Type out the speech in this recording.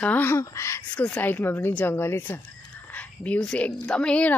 यसको साइडमा पनि जङ्गलै छ। भ्यू चाहिँ एकदमै।